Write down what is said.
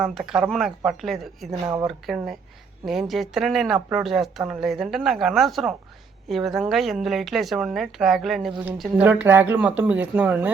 అంత కర్మ నాకు పట్టలేదు. ఇది నా వర్క్ అండి. నేను చేస్తేనే నేను అప్లోడ్ చేస్తాను, లేదంటే నాకు అనవసరం. ఈ విధంగా 8 లైట్లు వేసామండి. ట్రాక్లు అన్ని బిగించి ఇందులో ట్రాక్లు మొత్తం బిగిస్తున్నామండి.